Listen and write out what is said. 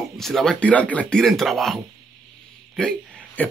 Si la va a estirar, que la estire en trabajo. ¿Okay?